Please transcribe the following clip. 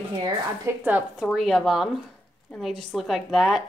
Here, I picked up 3 of them, and they just look like that.